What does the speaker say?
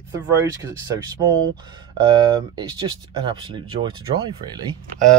Of roads because it's so small. It's just an absolute joy to drive, really.